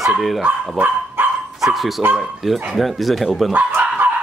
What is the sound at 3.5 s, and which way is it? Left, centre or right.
Bow-wow, right.